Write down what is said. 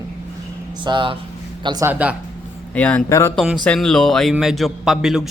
Sa kalsada. Ayan, pero tong Senlo ay medyo pabilog.